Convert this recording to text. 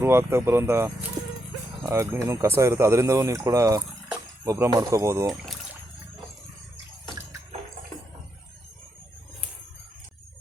ಆಗ್ತಾ ಬರುವಂಥ ಏನು ಕಸ ಇರುತ್ತೆ, ಅದರಿಂದಲೂ ನೀವು ಕೂಡ ಗೊಬ್ಬರ ಮಾಡ್ಕೋಬೋದು.